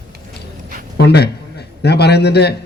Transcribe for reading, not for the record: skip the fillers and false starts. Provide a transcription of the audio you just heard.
ഉണ്ട്. ഞാൻ പറയുന്നതിന്റെ.